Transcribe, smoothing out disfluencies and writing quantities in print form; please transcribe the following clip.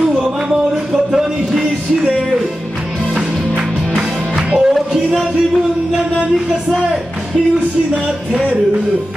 を守ることに必死で、大きな自分が何かさえ見失ってる。